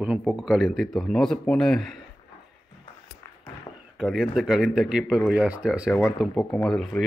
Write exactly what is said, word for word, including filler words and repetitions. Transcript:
Puso un poco calientito. No se pone caliente, caliente aquí, pero ya este, se aguanta un poco más el frío.